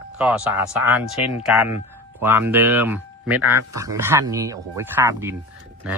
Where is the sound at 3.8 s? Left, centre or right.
Centre.